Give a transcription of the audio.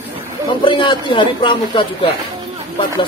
Memperingati Hari Pramuka juga 14.